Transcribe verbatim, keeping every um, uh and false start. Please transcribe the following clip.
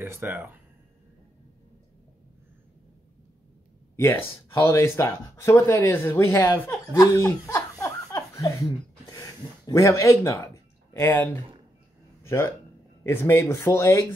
Style. Yes, holiday style. So what that is, is we have the, we have eggnog, and show it. It's made with full eggs.